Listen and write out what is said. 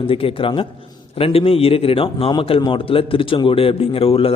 வந்து கேட்குறாங்க. ரெண்டுமே இருக்கிற இடம் நாமக்கல் மாவட்டத்தில் திருச்செங்கோடு அப்படிங்கிற ஊரில்.